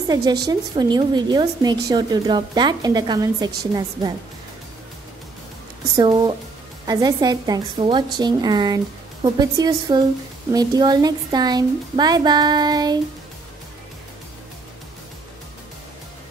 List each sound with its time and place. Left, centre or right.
0.1 s a woman's voice: centre
5.9 s a woman's voice: centre